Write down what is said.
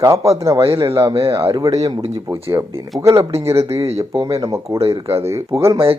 காப்பாத்தின வயல் எல்லாமே அறுவடையே முடிஞ்சு போச்சு அப்படின்னு. புகழ் அப்படிங்கிறது எப்பவுமே நம்ம கூட இருக்காது. புகழ் மயக்க.